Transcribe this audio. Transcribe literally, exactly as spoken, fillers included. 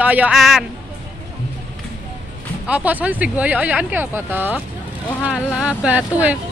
Oyokan. Apa sih sing oyok-oyokan ki apa to? Oh halah, batu ya.